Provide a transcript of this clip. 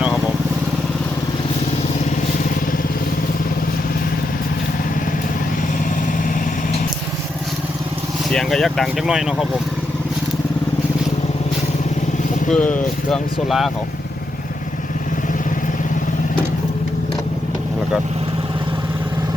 เนาะครับผม เสียงก็ยักดังจักหน่อยเนาะครับผม บ่คือเครื่องโซลาร์เขา แล้วก็